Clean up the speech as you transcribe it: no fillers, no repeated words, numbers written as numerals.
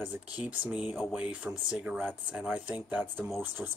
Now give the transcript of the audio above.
Because it keeps me away from cigarettes, and I think that's the most